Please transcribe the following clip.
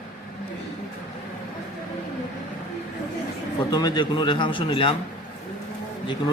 প্রথমে যে কোনো রেখাংশ নিলাম, যে কোনো।